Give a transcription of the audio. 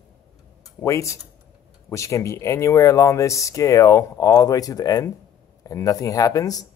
Wait, which can be anywhere along this scale all the way to the end, and nothing happens.